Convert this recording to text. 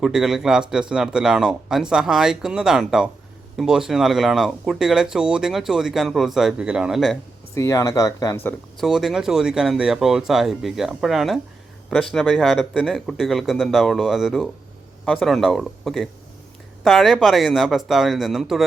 കുട്ടികളിൽ class test നടത്തലാണോ? അതിന് സഹായിക്കുന്നതാണ് കേട്ടോ. ഇമ്പോസിഷൻ നൽകലാണോ? കുട്ടികളെ ചോദ്യങ്ങൾ ചോദിക്കാൻ പ്രോത്സാഹിപ്പിക്കലാണോ അല്ലേ? സി ആണ് കറക്റ്റ് ആൻസർ. ചോദ്യങ്ങൾ ചോദിക്കാൻ എന്ത് ചെയ്യുക? പ്രോത്സാഹിപ്പിക്കുക. അപ്പോഴാണ് പ്രശ്നപരിഹാരത്തിന് കുട്ടികൾക്ക് എന്തുണ്ടാവുള്ളൂ? അതൊരു അവസരം ഉണ്ടാവുള്ളൂ. ഓക്കെ, താഴെ പറയുന്ന പ്രസ്താവനയിൽ നിന്നും തുടർ